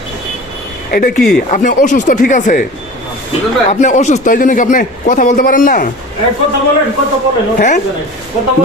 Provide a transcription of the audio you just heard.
এটা কি আপনি অসুস্থ? ঠিক আছে, আপনি অসুস্থ, এই জন্য কি আপনি কথা বলতে পারেন না? কথা বলেন, কথা বলেন। হ্যাঁ? কথা।